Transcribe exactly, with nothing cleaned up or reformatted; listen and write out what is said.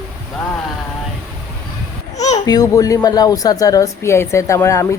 Bye. पिऊ बोलली मला उसाचा रस पियायचा आहे, त्यामुळे आम्ही.